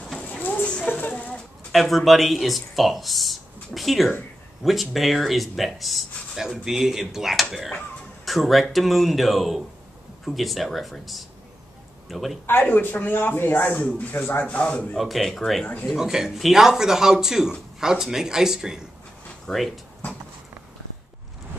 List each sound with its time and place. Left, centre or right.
0.2 s a sound: left
1.7 s speech: centre
12.7 s speech: left
15.0 s speech: centre